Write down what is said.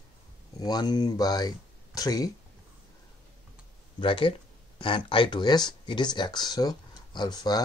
1 by 3 bracket, and I2S, it is x, so alpha.